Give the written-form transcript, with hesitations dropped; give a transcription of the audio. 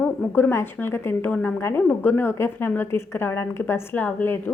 ముగ్గురు మ్యాచ్మల్గా తింటూ ఉన్నాం, కానీ ముగ్గురిని ఒకే ఫ్రేమ్లో తీసుకురావడానికి బస్సులో అవ్వలేదు.